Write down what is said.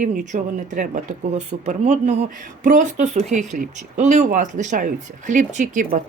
Нічого не треба такого супермодного, просто сухий хлібчик. Коли у вас лишаються хлібчики,